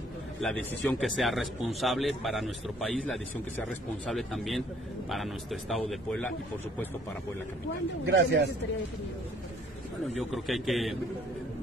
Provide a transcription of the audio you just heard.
La decisión que sea responsable para nuestro país, la decisión que sea responsable también para nuestro estado de Puebla y por supuesto para Puebla Capital. Gracias. Bueno, yo creo que hay que